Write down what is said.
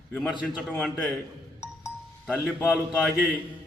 విమర్శించటం అంటే తల్లిపాలు తాగి.